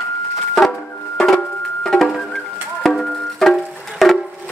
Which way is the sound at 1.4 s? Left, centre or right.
Centre.